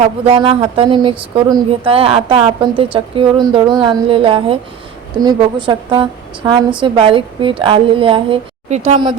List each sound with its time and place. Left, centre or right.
0.0 s a woman's voice: right